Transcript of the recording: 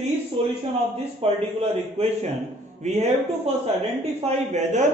Solution of this particular equation, we have to first identify whether